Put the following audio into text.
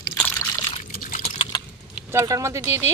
জলটার মধ্যে দিয়ে দিই।